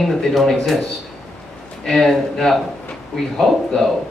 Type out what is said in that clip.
That they don't exist. And that we hope, though,